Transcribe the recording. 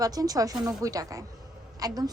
পাচ্ছেন 690 টাকায়, একদম।